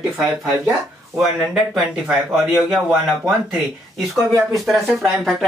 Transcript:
5 5 या 125 और ये हो गया 1/3। इसको भी आप इस तरह से प्राइम फैक्टर।